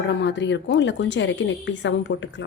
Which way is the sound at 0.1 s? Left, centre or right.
Left.